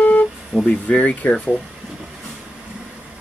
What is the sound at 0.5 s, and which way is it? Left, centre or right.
Speech, centre.